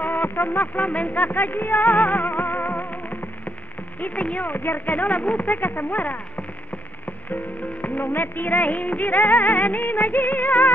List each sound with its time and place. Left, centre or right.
0.0 s music: left
4.0 s music of bollywood: left
7.8 s music of bollywood: left